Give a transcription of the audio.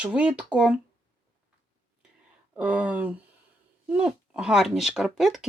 Швидко. Ну, гарні шкарпетки.